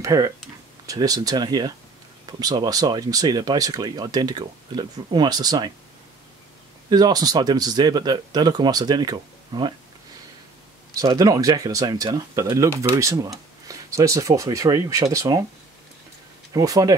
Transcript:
Compare it to this antenna here, put them side by side, you can see they're basically identical. They look almost the same. There are some slight differences there, but they look almost identical, right? So they're not exactly the same antenna, but they look very similar. So this is a 433, we'll show this one on, and we'll find out.